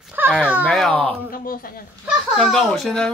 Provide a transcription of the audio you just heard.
哎，没有。刚不是三下。刚刚我现在。